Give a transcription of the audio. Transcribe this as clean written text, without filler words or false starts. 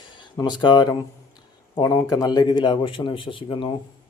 നമസ്കാരം. ഓണമൊക്കെ നല്ല രീതിയിൽ ആഘോഷിച്ചെന്ന് വിശ്വസിക്കുന്നു.